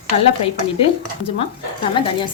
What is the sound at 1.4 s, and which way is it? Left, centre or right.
Speech, centre.